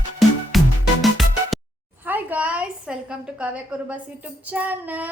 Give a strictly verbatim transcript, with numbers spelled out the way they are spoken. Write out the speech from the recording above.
Hi guys, welcome to Kavya Kurubas YouTube channel.